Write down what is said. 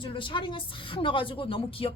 줄로 샤링을 싹 넣어가지고 너무 귀엽게.